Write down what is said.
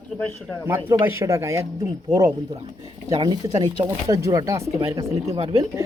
মাত্র 2200 টাকা, একদম বড় বন্ধুরা। যারা নিতে চান এই চমৎকার জোড়াটা আজকে ভাইয়ের কাছে নিতে পারবেন।